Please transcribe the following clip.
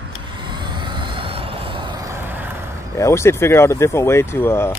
Yeah, I wish they'd figure out a different way to